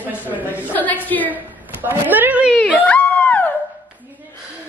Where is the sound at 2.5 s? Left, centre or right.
Centre.